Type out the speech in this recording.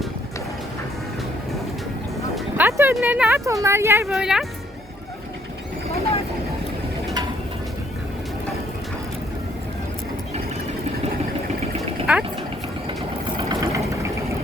At önlerine at, onlar yer böyle at. At.